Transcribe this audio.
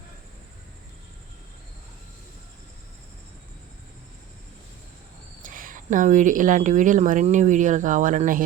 నా వీడియో ఇలాంటి వీడియోలు మరిన్ని వీడియోలు కావాలన్నా.